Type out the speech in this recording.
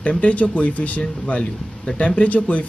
Temperature coefficient value. The temperature coefficient